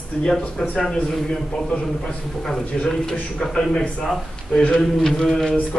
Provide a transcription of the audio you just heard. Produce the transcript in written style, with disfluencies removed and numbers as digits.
Ja to specjalnie zrobiłem po to, żeby Państwu pokazać. Jeżeli ktoś szuka Timexa, to jeżeli mu